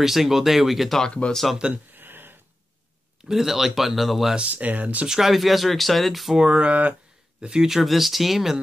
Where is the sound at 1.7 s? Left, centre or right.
Right.